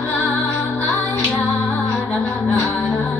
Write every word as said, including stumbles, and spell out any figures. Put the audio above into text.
La, la, la, la, la.